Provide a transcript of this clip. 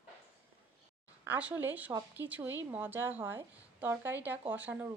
আসলে সব কিছুই মজা হয় তরকারিটা কষানোর।